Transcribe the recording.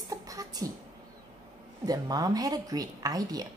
The party. Then Mom had a great idea.